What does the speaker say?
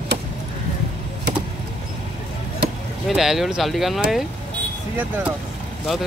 මේ ලෑලි වල සල්ලි ගන්නවා ඒ 100ක් දෙනවා. දවසට.